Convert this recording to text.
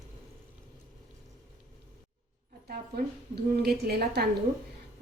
आता आपण धुवून घेतलेला तांदूळ.